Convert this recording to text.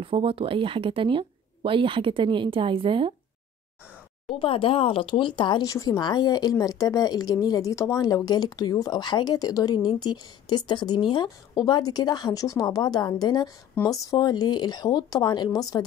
الفوط واي حاجة تانية، واي حاجة تانية انت عايزاها. وبعدها على طول تعالي شوفي معايا المرتبة الجميلة دي، طبعا لو جالك ضيوف أو حاجة تقدري ان انت تستخدميها. وبعد كده هنشوف مع بعض عندنا مصفى للحوض. طبعا المصفى.